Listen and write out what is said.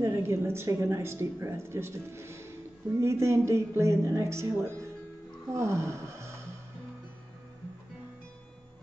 Then again, let's take a nice deep breath. Just breathe in deeply and then exhale it. Ah.